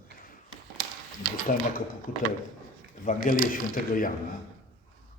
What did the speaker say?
Dostałem jako pokutę Ewangelię Świętego Jana.